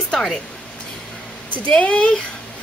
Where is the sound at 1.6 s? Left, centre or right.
Left.